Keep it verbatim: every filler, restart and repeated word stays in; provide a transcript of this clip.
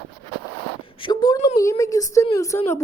Şu burnumu yemek istemiyorsan.